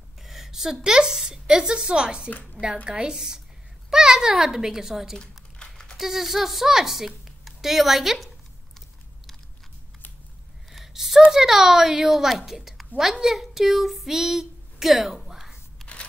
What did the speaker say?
So this is a sausage now, guys. But I don't know how to make a sausage. This is a sausage. Do you like it? So that all you like it. 1, 2, 3, go.